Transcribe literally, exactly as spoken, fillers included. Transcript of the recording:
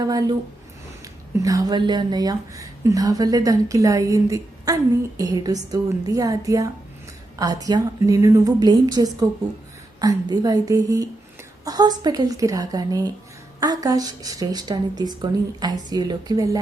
వాళ్ళు. నా వల్లే అన్నయ్య, నా వల్లే దానికి ఇలా అయ్యింది అని ఏడుస్తూ ఉంది ఆద్య. ఆద్య, నిన్ను నువ్వు బ్లేమ్ చేసుకోకు అంది వైదేహి. హాస్పిటల్కి రాగానే ఆకాష్ శ్రేష్ఠని తీసుకొని ఐసీయూలోకి వెళ్ళాడు.